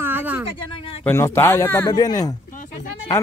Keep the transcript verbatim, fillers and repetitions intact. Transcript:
Pues no está, ya tal vez viene. Ah,